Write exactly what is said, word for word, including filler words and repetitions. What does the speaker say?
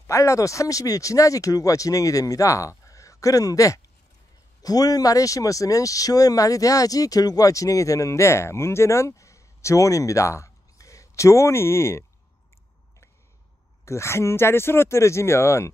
빨라도 삼십 일 지나야지 결과가 진행이 됩니다. 그런데 구월 말에 심었으면 시월 말이 돼야지 결과가 진행이 되는데 문제는 저온입니다. 저온이 그 한 자릿수로 떨어지면